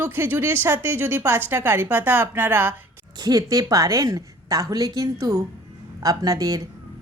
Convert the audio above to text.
খেজুরের সাথে যদি 5টা কারি পাতা আপনারা খেতে পারেন, তাহলে কিন্তু আপনাদের